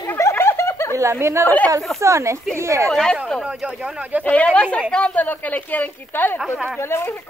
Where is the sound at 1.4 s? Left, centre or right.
Left.